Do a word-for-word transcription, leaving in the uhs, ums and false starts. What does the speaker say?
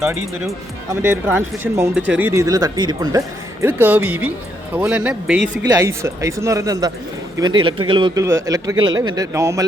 അടിയിൽ നിന്നൊരു അവന്റെ ഒരു ട്രാൻസ്മിഷൻ മൗണ്ട് ചെറിയ രീതിയിൽ തട്ടിയിരിപ്പുണ്ട്. ഇത് curve E V. അതുപോലെ തന്നെ basically ice ice എന്ന് പറയുന്നത് എന്താ? ഇവന്റെ electrical vehicle, electrical അല്ല, ഇവന്റെ നോർമൽ.